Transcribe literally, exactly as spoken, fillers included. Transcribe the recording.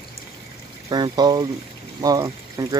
Burn pole, uh, some.